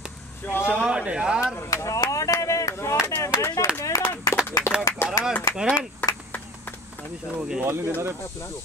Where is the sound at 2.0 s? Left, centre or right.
Left.